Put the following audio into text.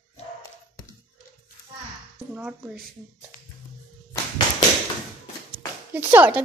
Not patient. Let's start.